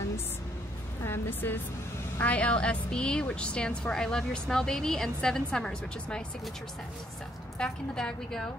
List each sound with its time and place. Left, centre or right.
1.0 s a woman's voice: left; by 6.2 s centre
7.5 s a woman's voice: centre